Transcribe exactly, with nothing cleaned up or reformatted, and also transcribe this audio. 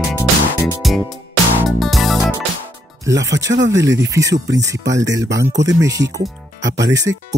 La fachada del edificio principal del Banco de México aparece